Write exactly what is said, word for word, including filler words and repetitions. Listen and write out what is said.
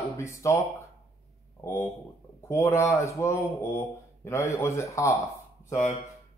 Will be stock or quarter as well, or you know, or is it half? So.